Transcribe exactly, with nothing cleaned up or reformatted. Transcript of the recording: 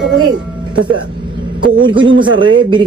Tapos, kukunin ko mo sa ref.